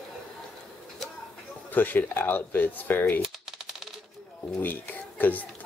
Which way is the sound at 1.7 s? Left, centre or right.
Left.